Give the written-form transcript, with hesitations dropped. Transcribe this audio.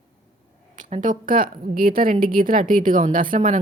అంటే ఒక్క గీత రెండు గీతలు అటు ఇటుగా ఉంది. అసలు మనం